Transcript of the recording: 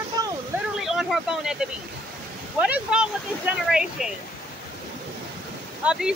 Phone, literally on her phone at the beach. What is wrong with this generation of these?